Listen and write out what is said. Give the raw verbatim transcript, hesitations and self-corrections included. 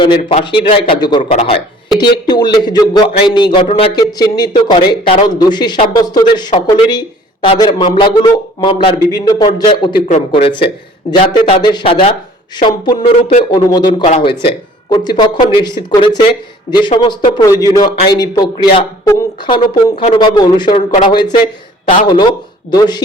জনের ফাঁসির রায় কার্যকর করা হয়। এটি একটি উল্লেখযোগ্য আইনি ঘটনাকে চিহ্নিত করে, কারণ দোষী সাব্যস্তদের সকলেরই তাদের মামলাগুলো মামলার বিভিন্ন পর্যায়ে অতিক্রম করেছে, যাতে তাদের সাজা সম্পূর্ণরূপে অনুমোদন করা হয়েছে। কর্তৃপক্ষ নিশ্চিত করেছে যে সমস্ত প্রয়োজনীয় আইনি প্রক্রিয়া পুঙ্খানুপুঙ্খানুভাবে অনুসরণ করা হয়েছে। তা হলো দোষী।